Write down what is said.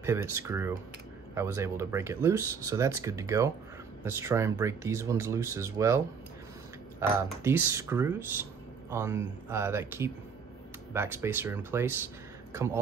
Pivot screw, I was able to break it loose, so that's good to go. Let's try and break these ones loose as well. These screws on that keep backspacer in place come